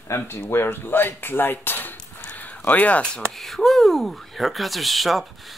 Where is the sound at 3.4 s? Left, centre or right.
Centre.